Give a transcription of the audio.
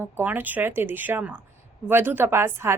કોણ છે તે દિશામાં વધુ તપાસ હાથ.